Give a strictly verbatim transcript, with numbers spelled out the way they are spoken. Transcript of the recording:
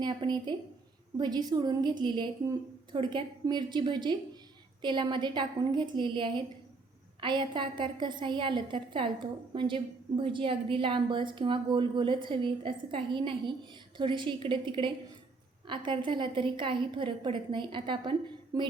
आपण इथे भजी सोडून घेतलेली आहेत. थोडक्यात मिरची भजी तेलामध्ये टाकून घेतलेली आहेत. आयाचा आकार कसाही आला तर चालतो, म्हणजे भजी अगदी लांबच किंवा गोल गोलच हवी आहेत असं काही नाही. थोडीशी इकडे तिकडे आकार झाला तरी काही फरक पडत नाही. आता आपण मीठ.